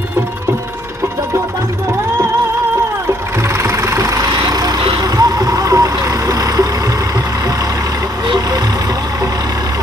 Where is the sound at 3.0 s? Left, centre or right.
Right.